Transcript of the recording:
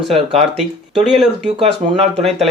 Councillor Karthik, Thudiyalur டியூகாஸ் முன்னாள் துணைத் தலைவர்.